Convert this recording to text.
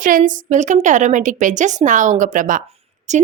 Friends, welcome to Aromatic Pages. நான் உங்கள் பிரபா. சின்ன